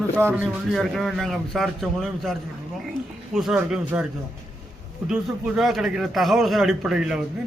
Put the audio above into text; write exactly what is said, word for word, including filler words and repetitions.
விசாரணை வந்து ஏற்கனவே நாங்கள் விசாரித்தவங்களையும் விசாரிச்சுக்கிட்டு இருக்கோம், புதுசாக இருக்கவும் விசாரிக்கிறோம். புதுசு புதுசாக கிடைக்கிற தகவல்கள் அடிப்படையில் வந்து.